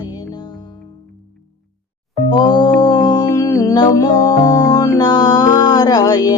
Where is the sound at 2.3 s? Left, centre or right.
Centre.